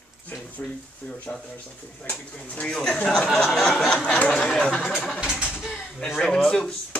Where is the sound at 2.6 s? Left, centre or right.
Centre.